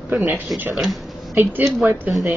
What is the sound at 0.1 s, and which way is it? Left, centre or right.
Speech, right.